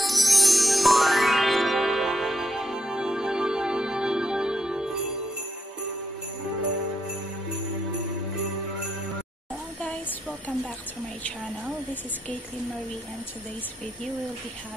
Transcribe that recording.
Hello guys, welcome back to my channel. This is Caitlin Marie and today's video will be